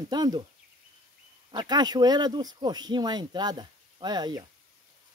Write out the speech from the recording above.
A Cachoeira dos Coxinhos, a entrada. Olha aí, ó.